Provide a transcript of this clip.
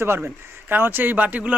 পারবেন। কারণ হচ্ছে এই বাটিগুলোর।